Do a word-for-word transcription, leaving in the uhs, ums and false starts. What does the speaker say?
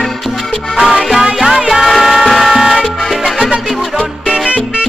Ay, ay, ay, ay, que te alcanza el tiburón.